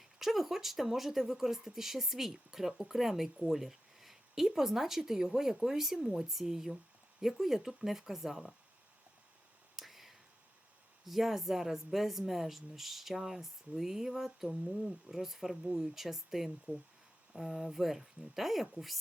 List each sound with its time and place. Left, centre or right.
0.2 s speech: centre
9.7 s a sound: centre
11.0 s speech: centre
16.7 s speech: right
17.3 s speech: centre